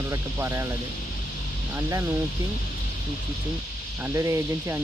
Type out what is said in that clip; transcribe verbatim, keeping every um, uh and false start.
പറയാനുള്ളത്. നല്ല നോക്കി സൂക്ഷിച്ചും നല്ലൊരു ഏജൻസി.